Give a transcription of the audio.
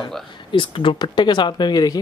इस दुपट्टे के साथ में भी ये देखिए।